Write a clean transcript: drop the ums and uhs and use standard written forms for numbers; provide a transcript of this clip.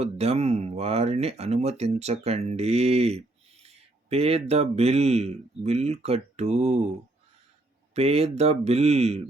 Them. వారిని అనుమతించకండి. Pay the bill. Bill కట్టు. Pay the bill.